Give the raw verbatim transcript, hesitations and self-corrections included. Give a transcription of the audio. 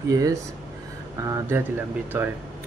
PS দিয়ে দিলাম ভিতরে।